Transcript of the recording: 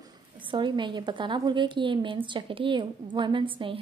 Sorry, मैं ये बताना भूल गई कि ये मेंस जैकेट है, ये वुमेंस नहीं है।